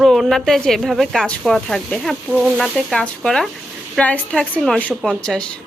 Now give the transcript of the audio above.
পুরো ওড়নাতে যেভাবে কাজ করা থাকবে, হ্যাঁ, পুরো ওড়নাতে কাজ করা। প্রাইস থাকছে 950।